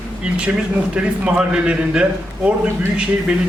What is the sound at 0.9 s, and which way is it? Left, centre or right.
A man's voice, centre.